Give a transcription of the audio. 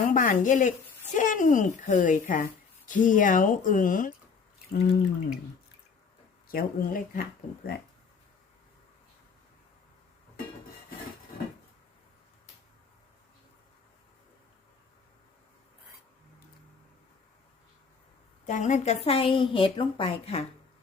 งบ้านเยเล็กเช่นเคยค่ะ เขียวอึ๋ง เขียวอึ๋งเลยค่ะเพื่อนๆ จากนั้นก็ใส่เห็ดลงไปค่ะ